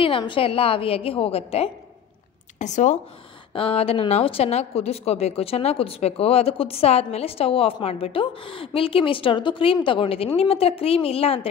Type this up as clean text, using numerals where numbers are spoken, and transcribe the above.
ನೀರಿನ ಅಂಶ ಎಲ್ಲ ಆವಿಯಾಗಿ ಹೋಗುತ್ತೆ. ಸೊ ಅದನ್ನು ನಾವು ಚೆನ್ನಾಗಿ ಕುದಿಸ್ಕೋಬೇಕು, ಚೆನ್ನಾಗಿ ಕುದಿಸ್ಬೇಕು. ಅದು ಕುದಿಸಾದ್ಮೇಲೆ ಸ್ಟವ್ ಆಫ್ ಮಾಡಿಬಿಟ್ಟು ಮಿಲ್ಕಿ ಮಿಸ್ಟ್ ಅವ್ರದ್ದು ಕ್ರೀಮ್ ತೊಗೊಂಡಿದ್ದೀನಿ. ನಿಮ್ಮ ಹತ್ರ ಕ್ರೀಮ್ ಇಲ್ಲ ಅಂತ.